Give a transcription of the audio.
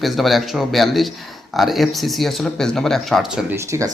Page number 142, আর FCCS হলো page number 148, ঠিক আছে।